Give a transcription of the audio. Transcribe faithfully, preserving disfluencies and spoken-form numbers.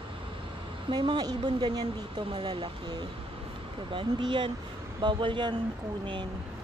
May mga ibon ganyan dito malalaki. Diba? Hindi yan, bawal yan kunin.